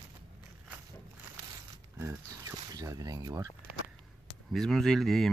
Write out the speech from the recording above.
Evet, çok güzel bir rengi var. Biz bunu zehirli diye.